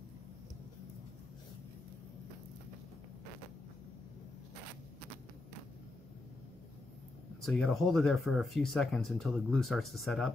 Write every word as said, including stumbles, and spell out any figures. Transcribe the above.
So you gotta hold it there for a few seconds until the glue starts to set up.